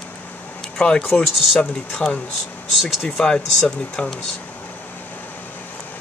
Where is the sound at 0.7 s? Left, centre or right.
Centre.